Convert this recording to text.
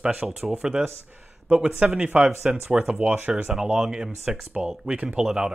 Special tool for this, but with 75 cents worth of washers and a long M6 bolt, we can pull it out.